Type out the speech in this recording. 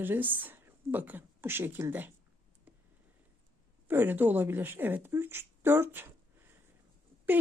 Bakın bu şekilde. Böyle de olabilir. Evet, 3, 4,